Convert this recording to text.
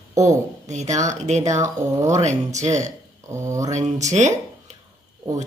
ഓ ഇതേതാ? Orange. Orange.